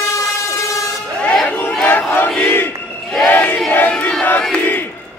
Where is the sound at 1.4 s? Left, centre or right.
Left.